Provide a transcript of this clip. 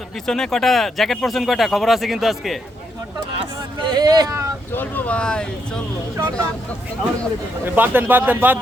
পিছনে কটা জ্যাকেট পরছেন, কয়টা খবর আছে কিন্তু আজকে? চলবো ভাই, চলবো। বাদ দেন, বাদ দেন, বাদ।